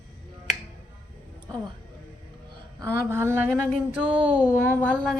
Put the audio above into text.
বাবা, আমার ভাল লাগে না, কিন্তু আমার ভাল লাগে।